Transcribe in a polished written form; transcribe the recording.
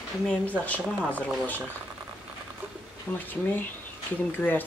Yeməyimiz axşama hazır olacaq. Buna kimi gedim göyərti.